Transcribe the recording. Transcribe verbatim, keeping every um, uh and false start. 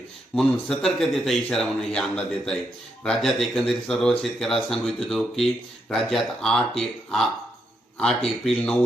म्हणून सतर्कतेचा इशारा म्हणून हे अंदाज देत आहे. राज्यात एकंदरीत सर्व शेतकऱ्याला सांगू इच्छितो की राज्यात आठ आठ एप्रिल नऊ.